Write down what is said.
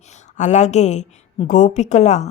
అలాగే గోపికల.